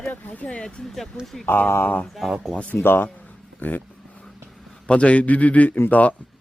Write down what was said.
내려가셔야 진짜 보실 게 고맙습니다. 예. 반장이 리리리입니다.